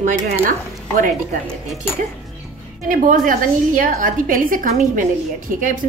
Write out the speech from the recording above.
जो है ना वो रेडी कर लेते हैं, ठीक है। मैंने बहुत ज़्यादा नहीं लिया, आधी पहले से कम ही मैंने लिया, ठीक है। इसमें।